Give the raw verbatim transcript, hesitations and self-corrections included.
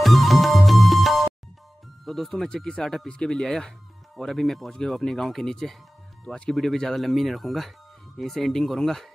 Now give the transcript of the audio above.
तो दोस्तों मैं चक्की से आटा पीस के भी ले आया और अभी मैं पहुंच गया हूँ अपने गांव के नीचे। तो आज की वीडियो भी ज़्यादा लंबी नहीं रखूँगा, यहीं से एंडिंग करूँगा।